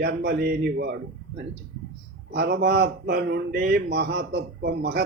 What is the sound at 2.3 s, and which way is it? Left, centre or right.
Speech, right.